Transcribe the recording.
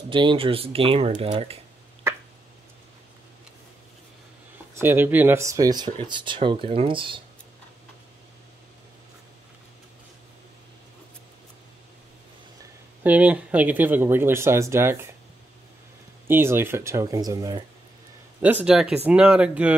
Dangerous Gamer deck. So yeah, there'd be enough space for its tokens. You know what I mean? Like if you have like a regular sized deck, easily fit tokens in there. This deck is not a good